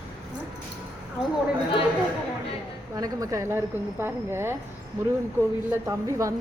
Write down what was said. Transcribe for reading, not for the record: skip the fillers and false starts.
அவங்க உன்னை விட்டுட்டு போகிறாங்க. வணக்கம் அக்கா எல்லாருக்கும். இங்கே பாருங்க, முருகன் கோவிலில் தம்பி வந்து.